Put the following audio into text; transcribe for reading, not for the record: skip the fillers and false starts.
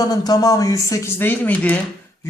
Buranın tamamı 108 değil miydi?